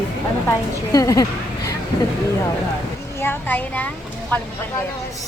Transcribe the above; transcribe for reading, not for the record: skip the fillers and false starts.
Ano tayong shrimp? Ihaw. Iihaw tayo ng kalimutan lettuce.